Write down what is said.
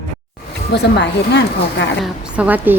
บ่สำบายเฮ็ดงานเข้ากะ ครับสวัสดี